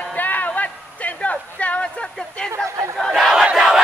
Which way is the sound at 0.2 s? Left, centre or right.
Left.